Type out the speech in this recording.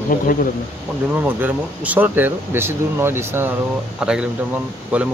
ঘৰ ক'ত আপোনাৰ? মোৰ 2 নম্বৰ মঠঘৰীয়া, মোৰ ওচৰতে আৰু বেছি দূৰ নহয়, ডিষ্টেঞ্চ আৰু আধা কিলোমিটাৰমান গ'লে।